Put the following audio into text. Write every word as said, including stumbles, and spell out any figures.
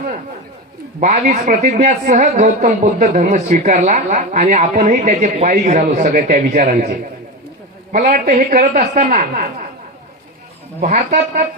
बावीस प्रतिज्ञासह गौतम बुद्ध धर्म स्वीकारला आणि आपणही त्याचे पाईक झालो सगळे त्या विचारांचे. मला वाटतं, हे करत असताना भारतात.